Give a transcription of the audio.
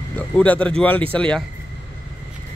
Udah terjual diesel ya.